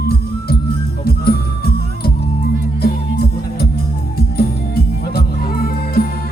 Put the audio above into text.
ขอบคุณมาก ขอบคุณนะครับ ไม่ต้องหรอกครับ